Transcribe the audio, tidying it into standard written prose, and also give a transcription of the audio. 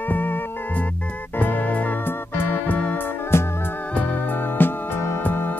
(no speech)